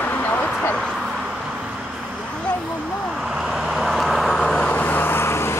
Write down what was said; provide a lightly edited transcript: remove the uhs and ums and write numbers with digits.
みんな追いつかれへん。やばいもんな。